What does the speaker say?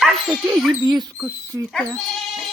Ось такий гібіскус цвіте.